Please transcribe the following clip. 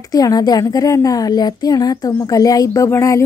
आना ध्यान करे ना ल्याती आना, तो मैं कल आई बना ली।